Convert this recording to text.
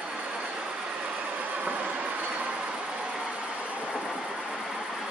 (no speech)